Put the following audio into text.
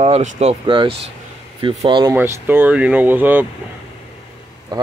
Lot of stuff, guys. If you follow my store, you know what's up. I